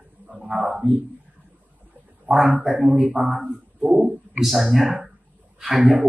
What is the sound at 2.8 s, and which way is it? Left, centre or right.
Speech, right.